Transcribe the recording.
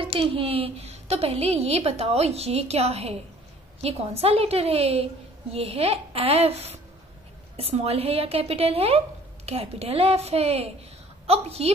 करते हैं। तो पहले ये बताओ ये क्या है, ये कौन सा लेटर है? ये है एफ। स्मॉल है या कैपिटल है? कैपिटल एफ है। अब ये